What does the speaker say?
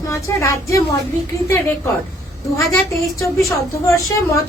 আছে রাজ্যে মদ বিক্রিতে রেকর্ড। 2023-24 অর্থবর্ষে মদ।